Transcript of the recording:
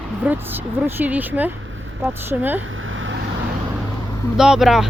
Wróciliśmy, patrzymy. Dobra.